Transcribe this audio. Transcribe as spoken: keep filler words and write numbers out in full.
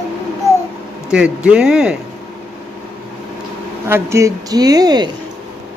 Dede. A Dede.